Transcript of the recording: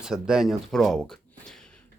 Це день відправок.